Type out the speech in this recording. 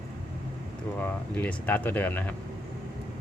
ตัวรีเลย์สตาร์ทตัวเดิมนะครับ